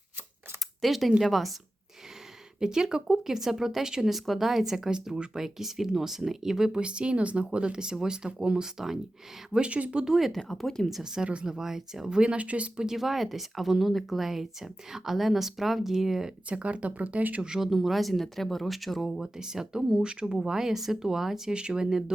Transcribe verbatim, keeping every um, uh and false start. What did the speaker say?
Тиждень для вас. П'ятірка кубків – це про те, що не складається якась дружба, якісь відносини, і ви постійно знаходитеся в ось такому стані. Ви щось будуєте, а потім це все розливається. Ви на щось сподіваєтесь, а воно не клеїться. Але насправді ця карта про те, що в жодному разі не треба розчаровуватися, тому що буває ситуація, що ви не